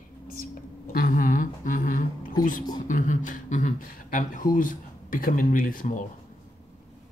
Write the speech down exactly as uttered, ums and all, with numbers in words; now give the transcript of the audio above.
Mm-hmm, mm-hmm. Who's, mm-hmm, mm-hmm. Um, who's becoming really small?